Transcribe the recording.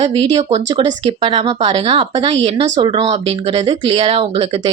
Video கொஞ்சம் கூட skip பண்ணாமல் பாருங்கள். அப்போ தான் என்ன சொல்கிறோம் அப்படிங்கிறது கிளியராக உங்களுக்கு தெரியும்.